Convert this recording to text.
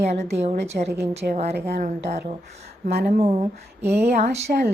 దేవుడు జరిగించేవారిగా ఉంటారు. మనము ఏ ఆశ.